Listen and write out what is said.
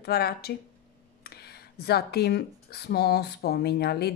Zatvarači. Zatim smo spominjali.